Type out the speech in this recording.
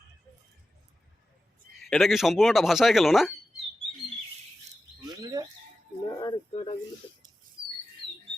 এটা কি সম্পূর্ণটা ভাষায় গেল না? না, আরে কাঁটাগুলো।